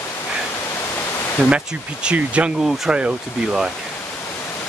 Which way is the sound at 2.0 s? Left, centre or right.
Centre.